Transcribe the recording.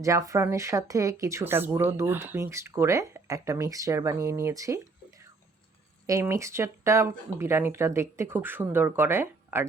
জাফরানের সাথে কিছুটা গুঁড়ো দুধ মিক্সড করে একটা মিক্সচার বানিয়ে নিয়েছি। এই মিক্সচারটা বিরিয়ানিটা দেখতে খুব সুন্দর করে আর।